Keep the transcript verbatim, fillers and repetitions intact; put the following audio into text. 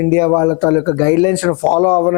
India వాళ్ళ తాలూకా guide lines follow అవ్వని.